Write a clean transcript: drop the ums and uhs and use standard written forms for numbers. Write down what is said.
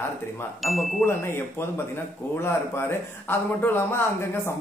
யார் தெரியுமா? நம்ம கூல் அண்ணன் எப்போதும் பாத்தீங்கன்னா கூலா இருப்பாரு. அது மட்டும் இல்லாம அங்கங்க.